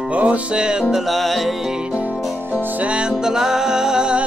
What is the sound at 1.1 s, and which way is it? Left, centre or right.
Music, centre.